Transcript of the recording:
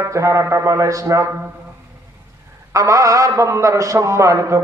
চেহারাটা বানাইস না। আমার বান্দার সম্মানিত।